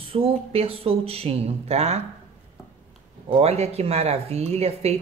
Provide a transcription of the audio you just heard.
Super soltinho, tá? Olha que maravilha, feito.